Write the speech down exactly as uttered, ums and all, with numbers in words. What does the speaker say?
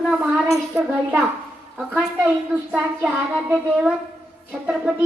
महाराष्ट्र घडला. अखंड हिंदुस्थानचे आराध्य दैवत छत्रपती.